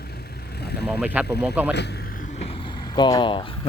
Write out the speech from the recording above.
อาจจะมองไม่ชัดผมมองกล้องไม่ ก็